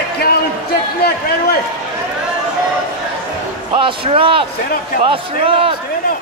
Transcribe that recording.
Calvin, protect the neck right away. Posture up. Stand up, Calvin. Posture up. Stand up.